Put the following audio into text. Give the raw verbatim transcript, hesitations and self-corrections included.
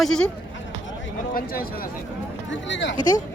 म्हशीची? किती?